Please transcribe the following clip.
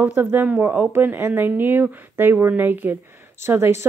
Both of them were open, and they knew they were naked. So they